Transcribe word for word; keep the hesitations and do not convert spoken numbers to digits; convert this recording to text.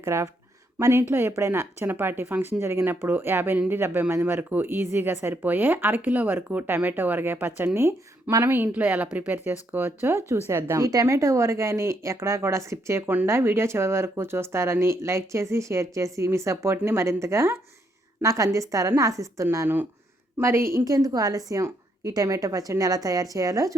Craft. మన ఇంట్లో ఎప్పుడైనా చిన్నపాటి ఫంక్షన్ జరిగినప్పుడు యాభై నుండి డెబ్బై మంది వరకు ఈజీగా సరిపోయే అరకిలో వరకు టమాటో ఊరగాయ పచ్చడిని మనమే ఇంట్లో ఎలా ప్రిపేర్ చేసుకోవచ్చో చూసేద్దాం. ఈ టమాటో ఊరగాయని ఎక్కడా కూడా స్కిప్ చేయకుండా వీడియో చివరి వరకు చూస్తారని, లైక్ చేసి షేర్ చేసి మీ సపోర్ట్ని మరింతగా నాకు అందిస్తారని ఆశిస్తున్నాను. మరి ఇంకెందుకు ఆలస్యం, ఈ టమాటో పచ్చడిని ఎలా తయారు చేయాలో.